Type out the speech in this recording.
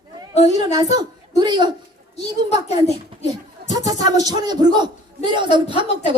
일어나서 노래 이거 2분밖에 안 돼. 예, 차차차 한번 시원하게 부르고 내려가서 우리 밥 먹자고.